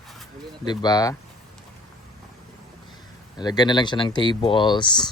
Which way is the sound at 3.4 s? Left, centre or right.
Centre.